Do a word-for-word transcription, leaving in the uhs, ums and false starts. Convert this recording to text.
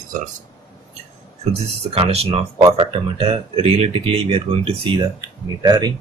Also. So this is the connection of power factor meter. Realistically, we are going to see that meter in.